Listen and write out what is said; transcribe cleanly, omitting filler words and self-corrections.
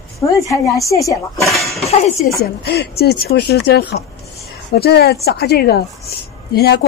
我哎呀，谢谢了，太谢谢了，这厨师真好。我这炸这个，人家过。